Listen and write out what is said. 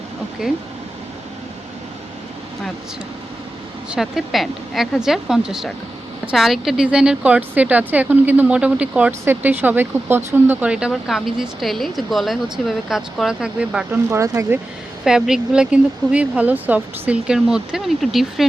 ওকে, আচ্ছা, সাথে প্যান্ট 1050 টাকা। আচ্ছা, আরেকটা ডিজাইনের কট সেট আছে। এখন কিন্তু মোটামুটি কট সেটটাই সবাই খুব পছন্দ করে। এটা আবার কামিজ স্টাইলে, যে গলায় হচ্ছে এভাবে কাজ করা থাকবে, বাটন করা থাকবে। ফ্যাব্রিকগুলো কিন্তু খুবই ভালো, সফট সিল্কের মধ্যে, মানে একটু ডিফারেন্ট।